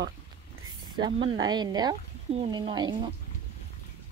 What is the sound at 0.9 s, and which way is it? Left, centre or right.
Speech, centre.